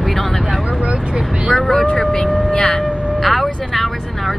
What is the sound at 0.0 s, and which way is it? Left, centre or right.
Vehicle, centre.